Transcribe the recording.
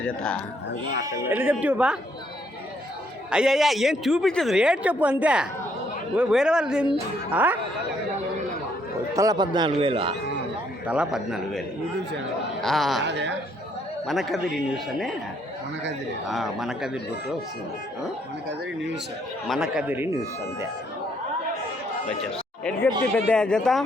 జత ఎట్లా చెప్తావు బా? అయ్యయ్యా, ఏం చూపించదు, రేట్ చెప్పు అంతే. వేరే వాళ్ళు ఆ? తల 14,000, తల 14,000. మన కదిరి న్యూస్ అని. మన కదిరి. మన కదిరి గుర్తు వస్తుంది. ఆ? మన కదిరి న్యూస్. మన కదిరి న్యూస్ అంతే. వచ్చేస్తుంది. ఎట్లా చెప్తే పెద్ద జత?